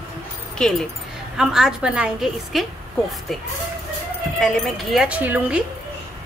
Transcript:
केले। हम आज बनाएंगे इसके कोफ्ते। पहले मैं घिया छीलूंगी।